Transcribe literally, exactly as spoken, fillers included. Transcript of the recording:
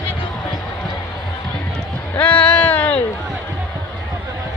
Hey!